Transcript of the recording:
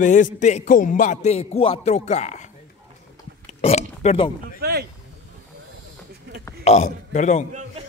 De este combate 4K. Perdón. Perdón.